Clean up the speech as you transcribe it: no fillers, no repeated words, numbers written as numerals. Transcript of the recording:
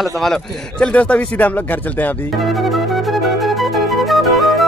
संभालो। चलिए दोस्तों अभी सीधा हम लोग घर चलते हैं अभी।